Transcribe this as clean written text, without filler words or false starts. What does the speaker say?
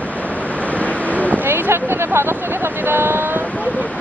에이샤크는 바닷속에 삽니다.